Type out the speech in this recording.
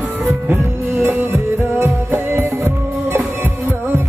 दिल मेरा देखो ना।